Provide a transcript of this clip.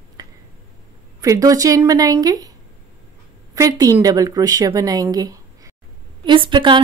फिर 2 चेन बनाएंगे, फिर 3 डबल क्रोशिया बनाएंगे। इस प्रकार।